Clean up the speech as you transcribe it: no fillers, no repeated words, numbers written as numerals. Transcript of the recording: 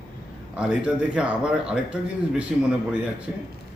আর এটা দেখে আবার আরেকটা জিনিস বেশি মনে পড়ে যাচ্ছে।